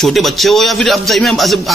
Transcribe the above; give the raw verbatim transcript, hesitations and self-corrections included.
छोटे बच्चे हो या फिर आप सही में?